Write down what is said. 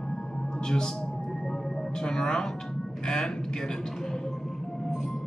Just turn around and get it.